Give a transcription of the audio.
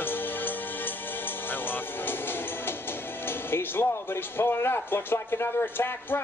I lost them. He's low, but he's pulling it up. Looks like another attack run.